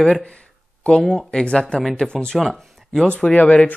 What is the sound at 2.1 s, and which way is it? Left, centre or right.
Speech, centre.